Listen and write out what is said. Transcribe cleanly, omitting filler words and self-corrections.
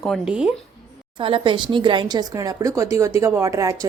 మసాలా పేస్ట్ని గ్రైండ్ చేసుకునేటప్పుడు కొద్ది కొద్దిగా వాటర్ యాడ్.